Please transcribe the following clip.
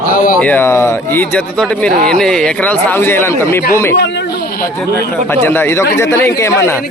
ఈ జతతోటి మీరు ఎన్ని ఎకరాలు సాగు చేయాలనుకో మీ భూమి? 18. ఇది ఒక జతనే, ఇంకేమన్నా?